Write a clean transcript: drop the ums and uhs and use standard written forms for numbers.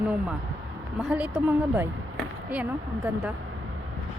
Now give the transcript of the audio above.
Noma. Mahal ito, mga bay. Ayan oh, ang ganda.